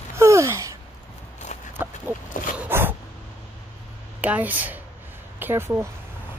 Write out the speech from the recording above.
Guys, careful.